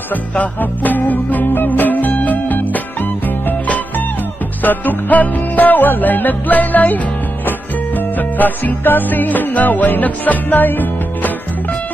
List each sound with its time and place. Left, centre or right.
0.6 s music: left